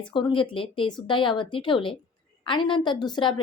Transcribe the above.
करून घेतले, ते सुद्धा यावरती ठेवले आणि नंतर दुसरा ब्रेड.